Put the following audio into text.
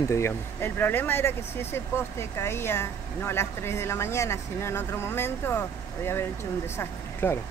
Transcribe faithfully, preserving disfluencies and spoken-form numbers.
Digamos. El problema era que si ese poste caía, no a las tres de la mañana, sino en otro momento, podía haber hecho un desastre. Claro.